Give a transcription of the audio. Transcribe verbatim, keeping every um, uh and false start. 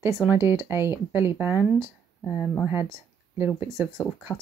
This one I did a belly band. Um, I had little bits of sort of cut